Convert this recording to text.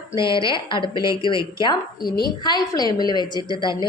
നേരെ അടുപ്പിലേക്ക് വെക്കാം. ഇനി ഹൈ ഫ്ലെയിമിൽ വെച്ചിട്ട് തന്നെ.